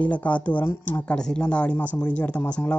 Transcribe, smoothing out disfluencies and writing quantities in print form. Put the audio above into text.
காற்று வரும். கடைசியில் அந்த ஆடி மாதம் முடிஞ்சு அடுத்த மாதங்கள்லாம்.